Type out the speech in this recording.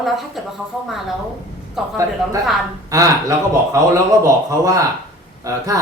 แล้วถ้าเกิดว่าเขาเข้ามาแล้วก่อความเดือดร้อนรำคาญ เราก็บอกเขาว่าถ้า